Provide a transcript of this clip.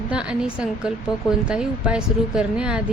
आणि संकल्प. कोणताही उपाय सुरू करण्याआधी.